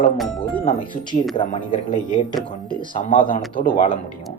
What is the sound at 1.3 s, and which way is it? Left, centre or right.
Speech, left.